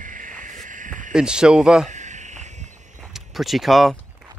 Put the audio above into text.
In silver, pretty car.